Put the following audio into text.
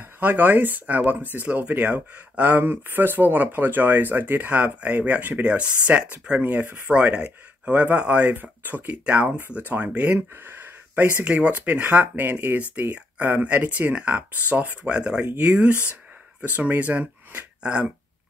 Hi guys, welcome to this little video. First of all, I want to apologise. I did have a reaction video set to premiere for Friday. However, I've took it down for the time being. Basically, what's been happening is the editing app software that I use, for some reason,